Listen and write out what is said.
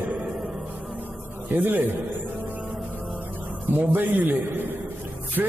எதிலே? மொபைலிலே.